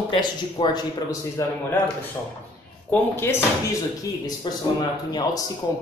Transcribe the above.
Um teste de corte aí para vocês darem uma olhada, pessoal. Como que esse piso aqui, desse porcelanato em alto, se